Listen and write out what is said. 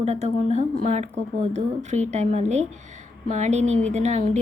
ಕೂಡ ತೊಗೊಂಡು ಮಾಡ್ಕೋಬೋದು. ಫ್ರೀ ಟೈಮಲ್ಲಿ ಮಾಡಿ ನೀವು ಇದನ್ನು ಅಂಗಡಿ.